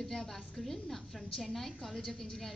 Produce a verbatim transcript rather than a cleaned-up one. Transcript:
Divya Bhaskaran from Chennai College of Engineering.